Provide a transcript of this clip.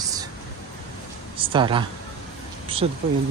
Stara, przedwojenna.